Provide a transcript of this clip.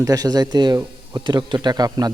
দেশে যাইতে অতিরিক্ত টাকা আপনার।